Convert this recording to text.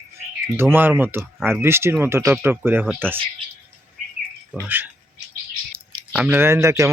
ধুমার মতো আর বৃষ্টির মতো টপ টপ করে পড়তাছে কুয়াশা। আপনারা ইন্দা কেমন?